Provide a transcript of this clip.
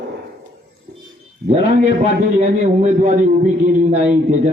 जरांगे पाटील यांनी उमेदवारी उभी केली नाही. त्याच्या.